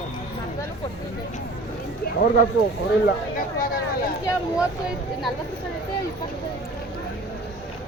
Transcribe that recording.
ಅವ್ರಿಗೆ ಹಾಕು, ಅವರಿಲ್ಲ. 30 ಐತೆ, 40 ರೂಪಾಯಿ ಐತೆ, 20 ರೂಪಾಯಿ ಐತೆ.